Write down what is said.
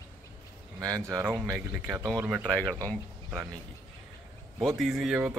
मैं जा रहा हूँ, मैगी लेके आता हूँ और मैं ट्राई करता हूँ बनाने की। बहुत ईजी है वो तो।